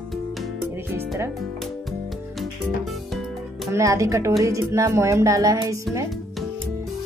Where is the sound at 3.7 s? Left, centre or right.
Centre.